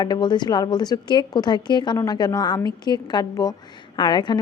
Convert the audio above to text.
Birthday বলতেছিল আর বলতেছিল cake কোথায়, কেক আনো না কেন, আমি কেক কাটবো। আর এখানে।